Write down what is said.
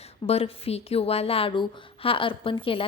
बर्फी किंवा लाडू हा अर्पण केला.